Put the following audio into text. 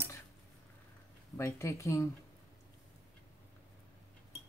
By taking